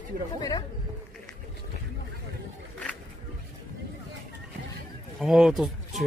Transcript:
카메라? 또.